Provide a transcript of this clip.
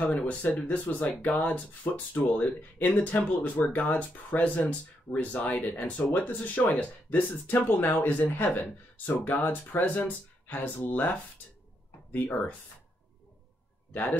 Covenant was said this was like God's footstool. In the temple, it was where God's presence resided. And so what this is showing us, this is temple now is in heaven. So God's presence has left the earth. That